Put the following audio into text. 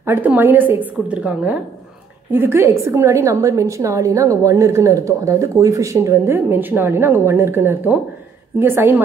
அடுத்து minus X கொடுத்துருக்காங்க. இதுக்கு எக்ஸுக்கு முன்னாடி நம்பர் மென்ஷன் ஆகலைன்னா அங்கே 1 இருக்குன்னு அர்த்தம். அதாவது கோஎஃபிஷியன்ட் வந்து மென்ஷன் ஆகலைன்னா அங்கே 1 இருக்குன்னு அர்த்தம். இங்கே சைன்.